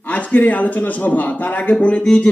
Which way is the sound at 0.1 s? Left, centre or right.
Left.